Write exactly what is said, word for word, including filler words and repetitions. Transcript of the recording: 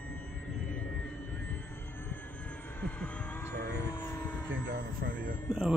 Sorry, I came down in front of you. That